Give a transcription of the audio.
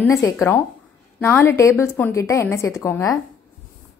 எண்ணெய் சேர்க்குறோம். 4 table spoon கிட்ட எண்ணெய் சேர்த்துக்கோங்க.